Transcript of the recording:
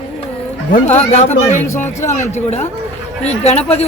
గత 15 సంవత్సరాల నుంచి కూడా ఈ గణపతి.